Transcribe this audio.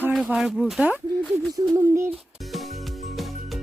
Kar var burada. Bir.